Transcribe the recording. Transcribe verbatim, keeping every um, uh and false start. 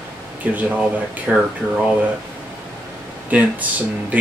Gives it all that character, all that dents and